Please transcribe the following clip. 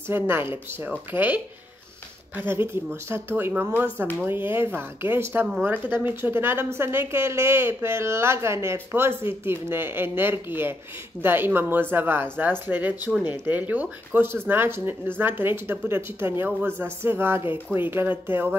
Sve najlepše, ok? Pa da vidimo šta to imamo za moje vage, šta morate da mi čujete. Nadam se neke lepe, lagane, pozitivne energije da imamo za vas za sljedeću nedelju. Ko što znate, neće da bude čitanje ovo za sve vage koji gledate ovaj.